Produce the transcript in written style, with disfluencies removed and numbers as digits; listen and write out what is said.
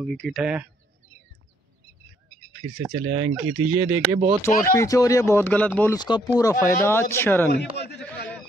Wicket है। फिर से चले आए अंकित। ये देखिए बहुत शॉर्ट पिच और ये बहुत गलत बॉल, उसका पूरा फायदा 6 रन।